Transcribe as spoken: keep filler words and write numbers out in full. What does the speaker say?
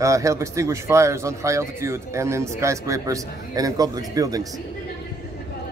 Uh, help extinguish fires on high altitude and in skyscrapers and in complex buildings.